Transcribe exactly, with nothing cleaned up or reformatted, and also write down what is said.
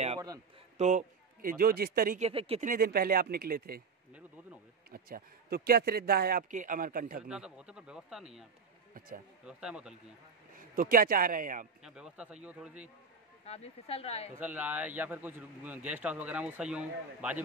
आप? तो जो जिस तरीके से कितने दिन पहले आप निकले थे? मेरे को दो दिन हो गए। अच्छा, तो क्या श्रद्धा है आपके अमरकंटक में? तो बहुत है, पर व्यवस्था नहीं है। अच्छा, व्यवस्था बहुत हल्की है। तो क्या चाह रहे हैं आप? यहाँ व्यवस्था सही हो थोड़ी सी। आदमी फिसल रहा है, फिसल रहा है या फिर कुछ गेस्ट हाउस वगैरह वो सही हो। बाजी।